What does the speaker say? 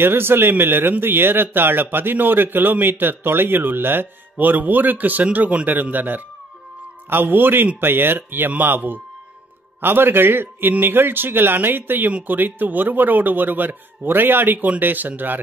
எருசலேமிலிருந்து ஏறத்தாழ 11 கிலோமீட்டர் தொலையில் உள்ள ஒரு ஊருக்கு சென்று கொண்டிருந்தனர். அவ்வூரின் பெயர் எம்மாவு. அவர்கள் இந்நிகழ்ச்சிகள் அனைத்தையும் குறித்து ஒருவரோடு ஒருவர் உரையாடிக் கொண்டே சென்றார்கள்.